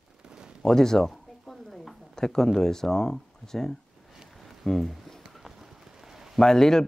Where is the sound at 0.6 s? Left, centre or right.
Centre.